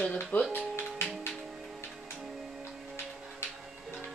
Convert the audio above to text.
The boot.